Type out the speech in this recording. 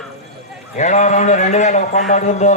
ఏడవ రౌండ్ 2001 అడుగుల దూరం.